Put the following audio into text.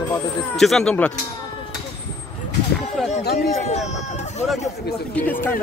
Ce s-a întâmplat?